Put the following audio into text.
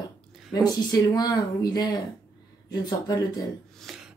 Même si c'est loin où il est, je ne sors pas de l'hôtel.